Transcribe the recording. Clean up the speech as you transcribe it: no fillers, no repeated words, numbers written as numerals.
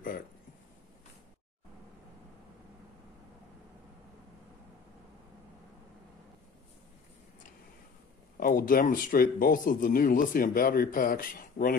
Pack. I will demonstrate both of the new lithium battery packs running.